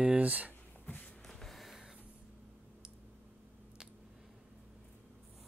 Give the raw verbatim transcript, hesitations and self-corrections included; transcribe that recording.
Is.